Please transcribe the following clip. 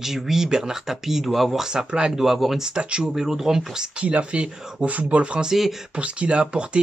Dit oui, Bernard Tapie doit avoir sa plaque, doit avoir une statue au Vélodrome pour ce qu'il a fait au football français, pour ce qu'il a apporté.